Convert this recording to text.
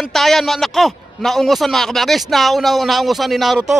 Tayan, nako, naungusan mga kabagis, naungusan ni Naruto.